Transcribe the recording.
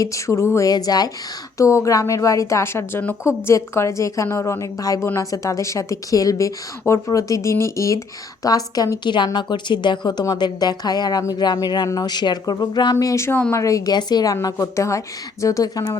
শুরু হয়ে যায়। তো গ্রামের বাড়িতে আসার জন্য খুব জেদ করে যে এখানে ওর অনেক ভাই বোন আছে, তাদের সাথে খেলবে, ওর প্রতিদিনই ঈদ। তো আজকে আমি কি রান্না করছি দেখো, তোমাদের দেখাই। আর আমি গ্রামের রান্নাও শেয়ার করব। গ্রামে এসেও আমার ওই গ্যাসেই রান্না করতে হয়, যেহেতু এখানে।